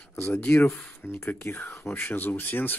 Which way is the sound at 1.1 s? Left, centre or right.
Left.